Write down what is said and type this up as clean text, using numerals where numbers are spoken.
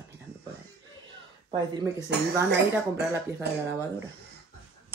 Mirando por ahí. Para decirme que se iban a ir a comprar la pieza de la lavadora.